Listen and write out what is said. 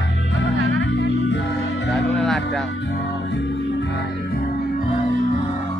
Danu ladang.